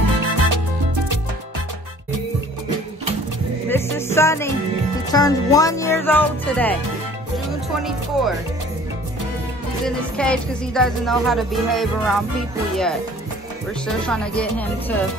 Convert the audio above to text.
This is Sunny. He turns 1 year old today, June 24th. He's in his cage because he doesn't know how to behave around people yet. We're still trying to get him to